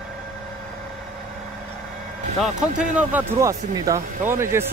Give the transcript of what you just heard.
자, 컨테이너가 들어왔습니다. 저거는 이제